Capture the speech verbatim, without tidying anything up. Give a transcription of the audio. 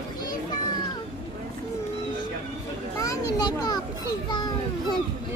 Prison. Mami, 내가 prison.